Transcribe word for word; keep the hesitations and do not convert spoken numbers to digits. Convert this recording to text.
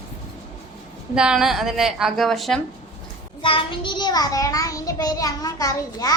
ഇതാണ് അതിന്റെ അകവശം. കമന്റില് പറയണം, ഇതിന്റെ പേര് ഞങ്ങൾക്കറിയില്ല.